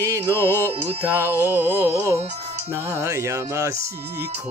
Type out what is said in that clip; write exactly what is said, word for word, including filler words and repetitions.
の歌を悩ましい。